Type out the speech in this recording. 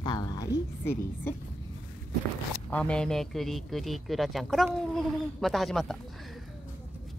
かわいい、スリスリ。おめめくりくりくろちゃん、コロン。また始まった。